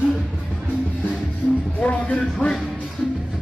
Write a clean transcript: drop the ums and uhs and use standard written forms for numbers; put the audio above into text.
Or I'll get a drink.